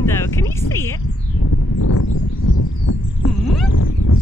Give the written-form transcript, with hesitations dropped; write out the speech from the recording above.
Can you see it? Hmm?